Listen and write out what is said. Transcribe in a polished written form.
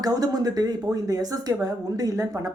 கௌதம் வந்துட்டு இப்போ இந்த எஸ்எஸ்கேவை உண்டு இல்லைன்னு பண்ண.